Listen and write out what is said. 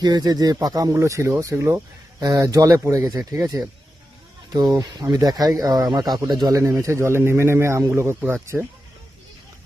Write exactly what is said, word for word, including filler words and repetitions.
কি হয়েছে যে পাকা আমগুলো ছিল সেগুলো আহ, জলে পড়ে গেছে, ঠিক আছে। তো আমি দেখাই, আহ, আমার কাকুটা জলে নেমেছে, জলে নেমে নেমে আমগুলোকে কুড়াচ্ছে।